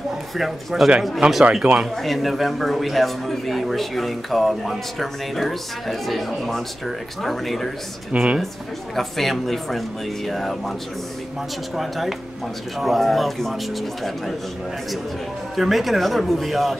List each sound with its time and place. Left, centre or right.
0.4 s a man's voice: centre
1.2 s speech: centre
1.6 s a man's voice: centre
8.1 s speech: right
8.9 s a man's voice: centre
11.7 s a man's voice: centre
15.5 s a man's voice: centre